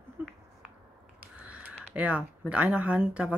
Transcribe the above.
Ja, mit einer Hand da was.